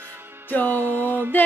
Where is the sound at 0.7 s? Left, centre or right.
Right.